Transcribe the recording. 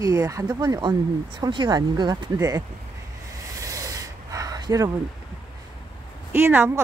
한두 번 온 솜씨가 아닌 것 같은데, 여러분, 이 나무가.